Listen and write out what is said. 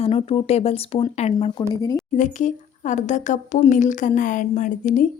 ನಾನು 2 table spoon add ಮಾಡ್ಕೊಂಡಿದ್ದೀನಿ. ಇದಕ್ಕೆ ಅರ್ಧ ಕಪ್ಪು ಮಿಲ್ಕನ್ನು ಆ್ಯಡ್ ಮಾಡಿದ್ದೀನಿ.